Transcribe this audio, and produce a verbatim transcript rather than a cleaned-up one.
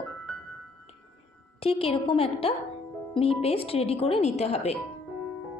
ঠিক এরকম একটা মিহি পেস্ট রেডি করে নিতে হবে।